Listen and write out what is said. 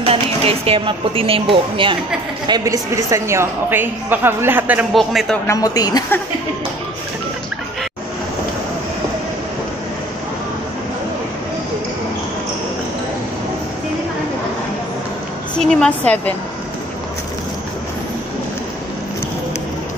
Na yun guys, kaya maputi na yung buhok niya. Kaya bilis-bilisan niyo, okay? Baka lahat na ng buhok nito namuti na. Cinema 7.